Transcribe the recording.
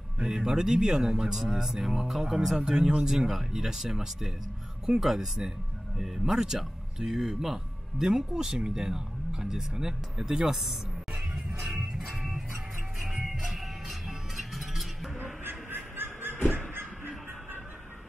バルディビアの街にですね、川上さんという日本人がいらっしゃいまして、今回はですね、マルチャという、デモ行進みたいな感じですかね。やっていきます。